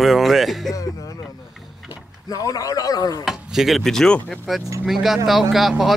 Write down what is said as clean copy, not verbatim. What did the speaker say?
Vamos ver, vamos ver. Não, não, não. Não, não, não, não, não. O que que ele pediu? É pra me engatar o carro pra